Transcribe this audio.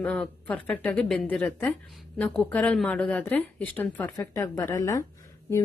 ಪರ್ಫೆಕ್ಟಾಗಿ ಬೆಂದಿರುತ್ತೆ. ನಾವು ಕುಕ್ಕರಲ್ಲಿ ಮಾಡೋದಾದರೆ ಇಷ್ಟೊಂದು ಪರ್ಫೆಕ್ಟಾಗಿ ಬರಲ್ಲ. ನೀವು.